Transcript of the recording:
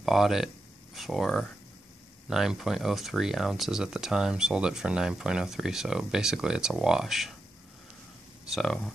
Bought it for 9.03 ounces at the time, sold it for 9.03, so basically it's a wash. So